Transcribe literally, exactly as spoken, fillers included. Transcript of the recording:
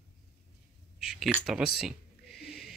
Acho que tava assim.